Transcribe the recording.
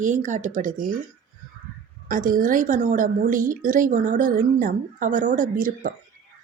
ஏன் காட்டப்படுது? அது இறைவனோட மொழி, இறைவனோட எண்ணம், அவரோட விருப்பம்.